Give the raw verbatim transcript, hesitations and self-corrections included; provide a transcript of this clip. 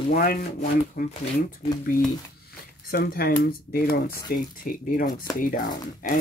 One, one complaint would be sometimes they don't stay they don't stay down. And